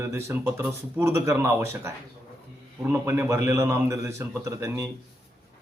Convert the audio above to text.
निर्देशनपत्र सुपूर्द करणं आवश्यक आहे. पूर्णपणे भरलेलं नामनिर्देशन पत्र त्यांनी.